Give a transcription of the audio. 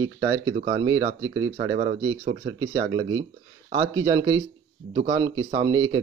एक टायर की दुकान में रात्रि करीब 12:30 बजे एक शॉर्ट सर्किट से आग लग गई। आग की जानकारी दुकान के सामने एक